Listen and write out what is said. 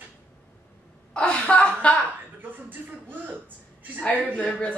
But you're from different worlds. She's I remember.